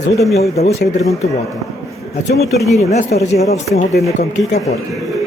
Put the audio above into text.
Згодом його вдалося відремонтувати. На цьому турнірі Нестор розіграв з цим годинником кілька партій.